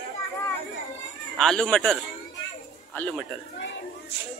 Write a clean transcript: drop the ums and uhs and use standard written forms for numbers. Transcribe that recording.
आलू मटर, आलू मटर।